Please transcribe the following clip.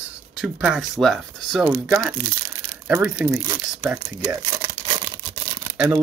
Two packs left. So we've gotten everything that you expect to get. And a